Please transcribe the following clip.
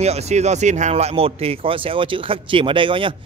Hiệu Sizosin hàng loại 1 thì sẽ có chữ khắc chìm ở đây các bác nhá.